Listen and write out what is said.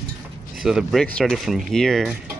So the break started from here.